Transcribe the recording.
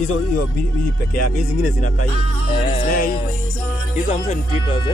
Hiyo mbili peke yake, hizi zingine zinakaa hivi. Na hii Hizo mwisho ni tweeters, eh.